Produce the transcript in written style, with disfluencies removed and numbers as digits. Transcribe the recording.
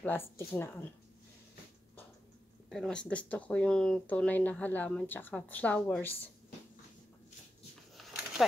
Plastic na ano. Pero mas gusto ko yung tunay na halaman tsaka flowers.